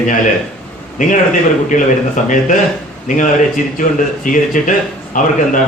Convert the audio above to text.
കഴിഞ്ഞാൽ നിങ്ങളുടെ അടുത്തേക്ക് ഒരു കുട്ടികൾ വരുന്ന സമയത്ത് നിങ്ങൾ അവരെ ചിരിച്ചുകൊണ്ട് സ്വീകരിച്ചിട്ട് അവർക്ക് എന്താ?